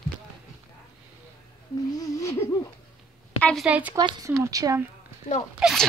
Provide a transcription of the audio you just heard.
Ah, vous savez quoi? C'est mon chum. Non.